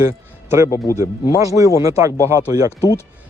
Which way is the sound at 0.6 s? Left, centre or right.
Left.